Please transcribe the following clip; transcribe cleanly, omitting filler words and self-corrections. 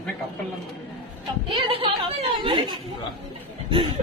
கப்பல்.